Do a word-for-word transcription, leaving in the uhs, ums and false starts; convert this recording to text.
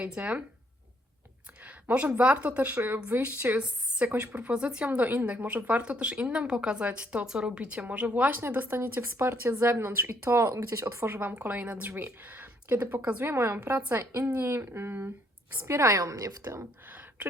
Może warto też wyjść z jakąś propozycją do innych, może warto też innym pokazać to, co robicie, może właśnie dostaniecie wsparcie z zewnątrz i to gdzieś otworzy Wam kolejne drzwi. Kiedy pokazuję moją pracę, inni mm, wspierają mnie w tym.